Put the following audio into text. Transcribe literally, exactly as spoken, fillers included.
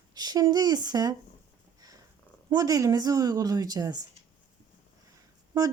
Şimdi ise modelimizi uygulayacağız.